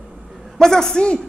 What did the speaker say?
Mas é assim.